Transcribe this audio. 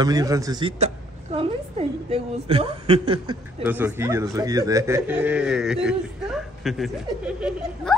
La mini francesita. ¿Comiste? ¿Te gustó? Los ojillos, los ojillos. ¿Te gustó?